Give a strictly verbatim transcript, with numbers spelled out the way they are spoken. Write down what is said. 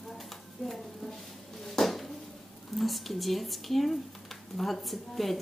Носки детские. двадцать пять.